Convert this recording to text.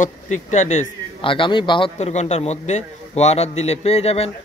প্রত্যেকটা ড্রেস আগামী 72 ঘন্টার মধ্যে অর্ডার দিলে পেয়ে যাবেন।